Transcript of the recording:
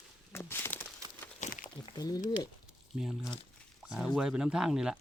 เก็บไปเรื่อย แม่นครับหาอวยไปน้ำทางนี่ละ